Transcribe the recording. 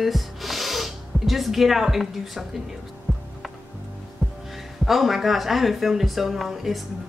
Just get out and do something new. Oh my gosh, I haven't filmed in so long. It's